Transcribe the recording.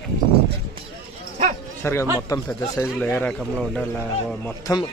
సరిగా మొత్తం పెద్ద సైజులో ఏ రకంలో ఉండాలి మొత్తం.